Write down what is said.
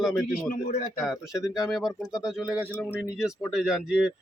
ইতিমধ্যে। হ্যাঁ, তো সেদিনকে আমি আবার কলকাতায় চলে গেছিলাম, উনি নিজে স্পটে যান যে।